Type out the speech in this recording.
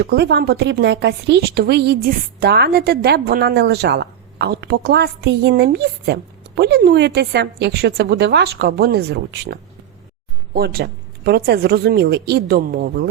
Коли вам потрібна якась річ, то ви її дістанете, де б вона не лежала. А от покласти її на місце полінуєтеся, якщо це буде важко або незручно. Отже, про це зрозуміли і домовилися.